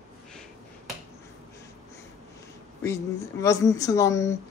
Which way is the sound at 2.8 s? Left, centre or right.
Centre.